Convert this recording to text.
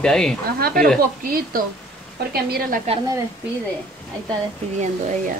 Ahí. Ajá, pero poquito. Porque mira, la carne despide. Ahí está despidiendo ella.